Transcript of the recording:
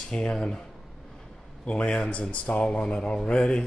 10 lens installed on it already.